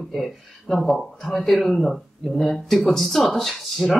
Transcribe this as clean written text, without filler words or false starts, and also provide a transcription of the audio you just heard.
て、なんか貯めてるんだよね。っていうか、実は私は知ら